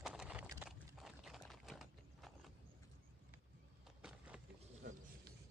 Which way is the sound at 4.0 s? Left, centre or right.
Centre.